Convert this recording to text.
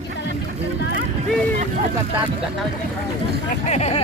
Bukan tadi, gatalnya itu.